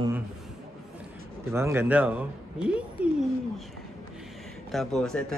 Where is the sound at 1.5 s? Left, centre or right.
Centre.